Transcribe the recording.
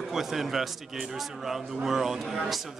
With investigators around the world so